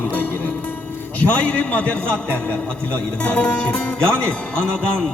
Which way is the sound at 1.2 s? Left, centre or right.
Left.